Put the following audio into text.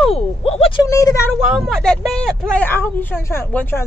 What you needed out of Walmart that bad, player? I hope you wasn't trying to